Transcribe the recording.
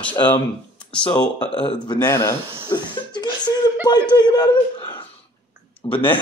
So banana. You can see the bite taken out of it.